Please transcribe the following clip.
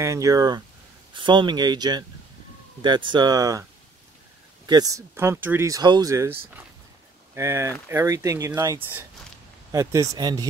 And your foaming agent that's gets pumped through these hoses, and everything unites at this end here.